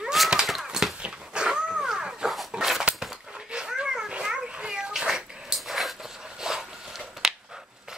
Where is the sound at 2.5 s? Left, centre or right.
Centre.